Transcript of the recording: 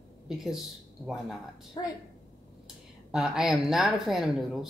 Because why not? Right. I am not a fan of noodles.